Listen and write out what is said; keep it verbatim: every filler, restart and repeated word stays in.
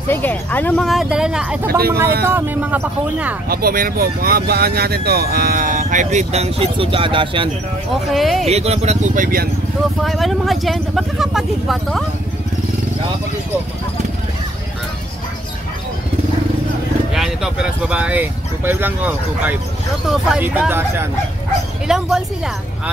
Sige, ano mga dala na? Ito bang mga, mga ito? May mga bakuna. Opo, meron po. Mga baan natin to. Uh, hybrid ng Shih Tzu at Dachshund. Okay. Bigay ko lang po ng two five yan. two five. Ano mga gender? Magkakapatid ba to? Kakapatid po. Yan, ito, peras babae. two five lang oh, two five. So, two five lang. Dachshund. Ilang buwan sila?